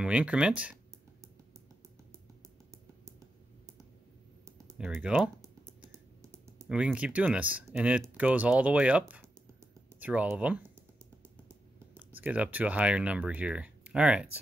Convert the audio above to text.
And we increment. There we go. And we can keep doing this. And it goes all the way up through all of them. Let's get up to a higher number here.